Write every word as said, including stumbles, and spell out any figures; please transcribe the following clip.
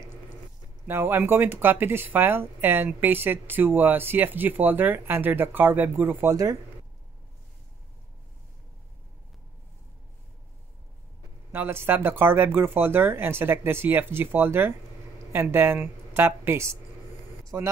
Now I'm going to copy this file and paste it to a C F G folder under the Car Web Guru folder. Now let's tap the Car Web Guru folder and select the C F G folder and then tap paste. So now